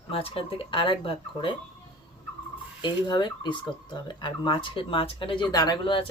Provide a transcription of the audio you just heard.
মাঝখান থেকে আর এক ভাগ করে এইভাবে পিস করতে হবে। আর মাঝখানে যে দানাগুলো আছে।